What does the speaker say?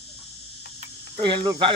ก็เห็นลูกชาย